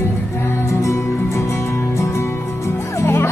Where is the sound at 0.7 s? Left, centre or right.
Left.